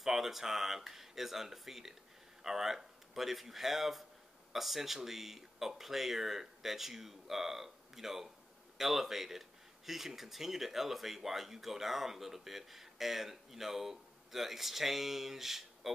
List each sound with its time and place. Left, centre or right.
0.0 s speech: centre